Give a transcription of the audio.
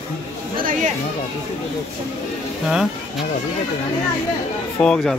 हाँ, फॉग ज़्यादा।